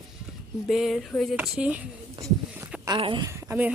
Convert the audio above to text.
বের হয়ে যাচ্ছি। আর আমি।